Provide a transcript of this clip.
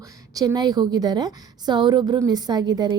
ಚೆನ್ನೈಗೆ ಹೋಗಿದ್ದಾರೆ. ಸೊ ಅವರೊಬ್ಬರು ಮಿಸ್ ಆಗಿದ್ದಾರೆ.